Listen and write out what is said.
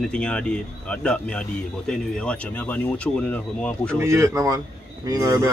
Anything I did, that me I did. But anyway, watch, I have a new tune, you know, I want to push out. Me hear it, no, man. Me know.